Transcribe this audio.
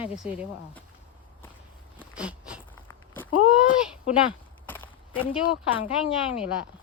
จะซื้อเดี๋ยวเอา โอ้ยคุณน่ะ เต็มอยู่ข้างทางย่างนี่ล่ะ